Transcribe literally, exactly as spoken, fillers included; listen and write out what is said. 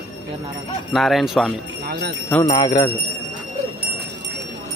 Narayana Swamy. Nagaraju.